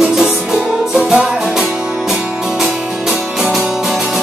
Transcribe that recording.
Just here to fight.